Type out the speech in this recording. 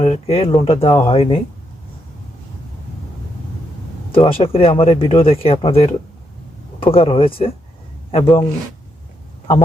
লোনটা দেওয়া হয়নি। তো আশা করি আমার এই ভিডিও দেখে আপনাদের উপকার হয়েছে এবং।